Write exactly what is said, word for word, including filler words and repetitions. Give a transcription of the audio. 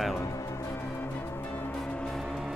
Island.